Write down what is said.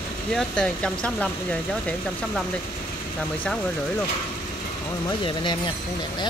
Với ST 165, bây giờ giới thiệu 165 đi, là 16 ngựa rưỡi luôn. Mới về bên em nha, con đèn led.